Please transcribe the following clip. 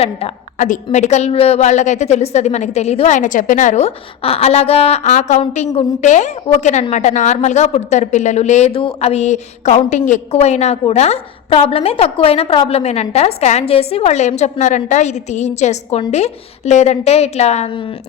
అంట. అది మెడికల్ వాళ్ళకైతే తెలుస్తుంది, మనకి తెలీదు. ఆయన చెప్పినారు. అలాగా ఆ కౌంటింగ్ ఉంటే ఓకేనమాట, నార్మల్గా పుడతారు పిల్లలు. లేదు అవి కౌంటింగ్ ఎక్కువైనా కూడా ప్రాబ్లమే, తక్కువైనా ప్రాబ్లమేనంట. స్కాన్ చేసి వాళ్ళు ఏం చెప్తున్నారంట, ఇది తీయించేసుకోండి, లేదంటే ఇట్లా.